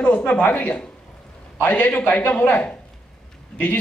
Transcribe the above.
तो उसमें भाग लिया। आज यह जो कार्यक्रम हो रहा है, डीजी।